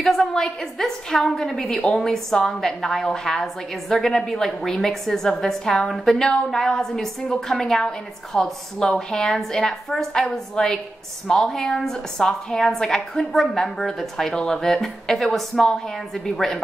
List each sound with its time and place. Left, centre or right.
0.0 s a woman's voice: centre